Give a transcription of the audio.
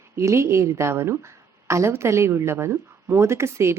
ಇಲಿ ಏರಿದವನು, ಹಲವು ತಲೆಯುಳ್ಳವನು, ಮೋದಕ ಸೇವೆ.